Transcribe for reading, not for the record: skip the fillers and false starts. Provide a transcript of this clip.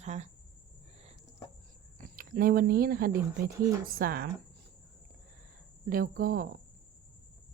คะ ในวันนี้นะคะเด่นไปที่ 3 แล้วก็